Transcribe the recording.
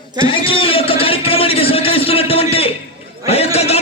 Thank you. ఈ యొక్క కార్యక్రమానికి సహకరిస్తున్నటువంటి ఆ యొక్క.